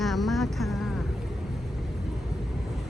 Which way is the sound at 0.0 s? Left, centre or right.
Centre.